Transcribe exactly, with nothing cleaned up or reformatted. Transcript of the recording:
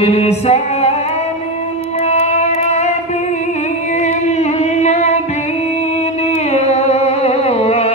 بلسان عربي مبين.